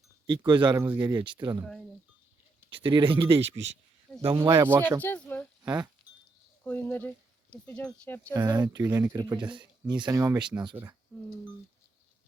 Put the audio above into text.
İlk göz ağrımız geliyor Çıtır Hanım. Aynen. Çıtırı rengi değişmiş. Damı var ya bu akşam. Şey yapacağız mı? He? Koyunları keseceğiz, şey yapacağız mı? He, tüylerini kırpacağız. Nisan'ın 15'inden sonra. Hmm.